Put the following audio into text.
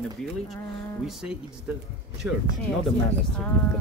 In a village, we say it's the church, not the monastery.